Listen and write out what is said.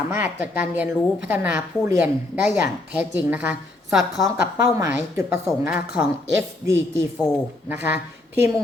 มารถจัดการเรียนรู้พัฒนาผู้เรียนได้อย่างแท้จริงนะคะ สอดคล้องกับเป้าหมายจุดประสงค์นะคะของ SDG 4 นะคะ ที่มุ่ง